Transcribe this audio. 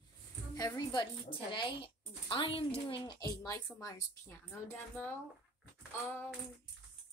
Everybody, today I am doing a Michael Myers piano demo.